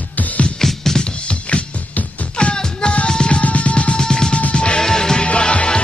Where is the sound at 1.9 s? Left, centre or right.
Left.